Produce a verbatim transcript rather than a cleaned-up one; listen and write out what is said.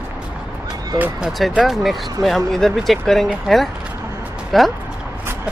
तो अच्छा ही था। नेक्स्ट में हम इधर भी चेक करेंगे, है ना? क्या?